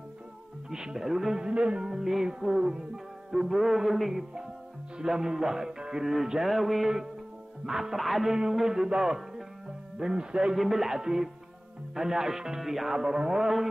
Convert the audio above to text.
يشبه الغزل اللي يكون تبوغ ليف. سلام الله الجاوي معطر على الودبة بنسايم العفيف، أنا عشت في عبراوي.